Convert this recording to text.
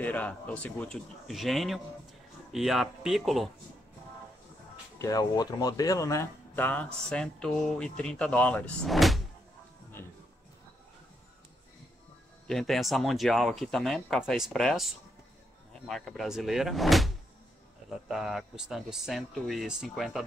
Dolce Gusto Gênio. E a Piccolo, que é o outro modelo, né? Tá 130 dólares. A gente tem essa Mundial aqui também, Café Expresso, né, marca brasileira. Ela tá custando 150.